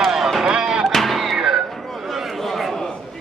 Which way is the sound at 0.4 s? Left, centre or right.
Centre.